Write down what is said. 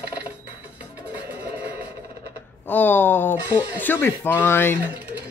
Oh, poor, she'll be fine.